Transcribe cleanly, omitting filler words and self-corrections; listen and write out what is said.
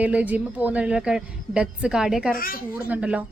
Gym പോകുന്നതിലൊക്കെ deaths, cardiac arrest കൂടുന്നുണ്ടല്ലോ.